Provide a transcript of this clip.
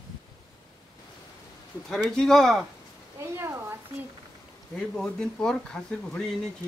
কোথা রয়েছি গো? এই আছি। এই বহুদিন পর খাসির ভুঁড়ি এনেছি।